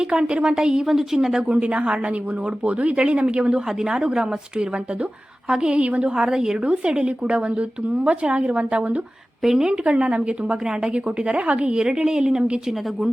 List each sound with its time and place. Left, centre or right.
0.0 s a woman's voice: centre
1.4 s a woman's voice: right
9.4 s a woman's voice: centre